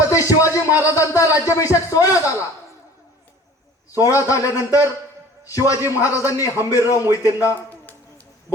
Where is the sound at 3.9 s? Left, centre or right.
Left.